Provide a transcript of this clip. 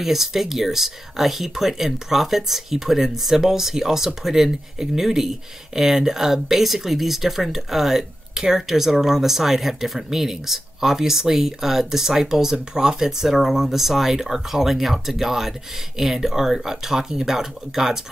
Figures. He put in prophets, he put in sibyls, he also put in ignudi, and basically these different characters that are along the side have different meanings. Obviously, disciples and prophets that are along the side are calling out to God and are talking about God's